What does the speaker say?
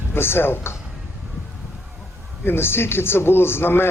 Веселка. І настільки це було знаменне.